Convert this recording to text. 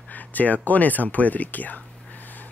제가 꺼내서 한번 보여드릴게요.